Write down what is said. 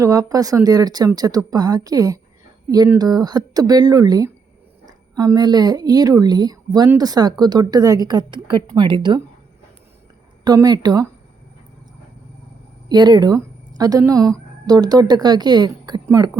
ವಾಪಸ್ ಒಂದು 2 ಚಮಚ ತುಪ್ಪ ಹಾಕಿ ಒಂದು 10 ಬೆಳ್ಳುಳ್ಳಿ, ಆಮೇಲೆ ಈರುಳ್ಳಿ ಒಂದು ಸಾಕು, ದೊಡ್ಡದಾಗಿ ಕಟ್ ಮಾಡಿದ್ದು, ಟೊಮೆಟೊ 2, ಅದನ್ನು ದೊಡ್ಡ ದೊಡ್ಡದಾಗಿ ಕಟ್ ಮಾಡ್ಕೊಂಡು.